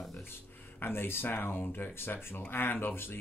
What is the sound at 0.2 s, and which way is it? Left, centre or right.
Speech, left.